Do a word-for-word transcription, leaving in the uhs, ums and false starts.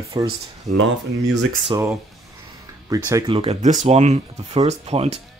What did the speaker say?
First love in music, so we take a look at this one. The first point.